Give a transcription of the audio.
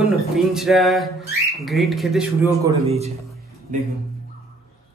ফিঞ্চরা grid খেতে শুরুও করে দিয়েছে, দেখুন।